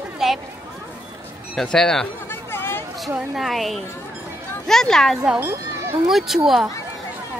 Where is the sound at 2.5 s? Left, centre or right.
Left.